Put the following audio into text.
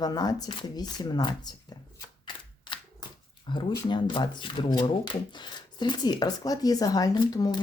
12-18 грудня 2022 року. Стрільці, розклад є загальним, тому